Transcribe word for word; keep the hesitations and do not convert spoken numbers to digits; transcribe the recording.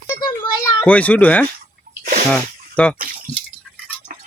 কই শুডু? হ্যাঁ হ্যাঁ তো।